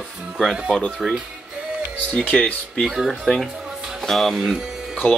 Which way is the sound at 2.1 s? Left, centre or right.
Left.